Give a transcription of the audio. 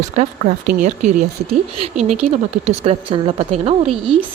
Craft crafting your curiosity. இன்றைக்கி நம்ம Kittu's craft சேனலில் பார்த்தீங்கன்னா ஒரு ஈஸி.